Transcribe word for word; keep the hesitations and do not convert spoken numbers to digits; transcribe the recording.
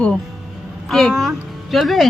Cake চলবে?